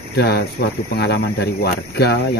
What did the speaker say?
Ada suatu pengalaman dari warga.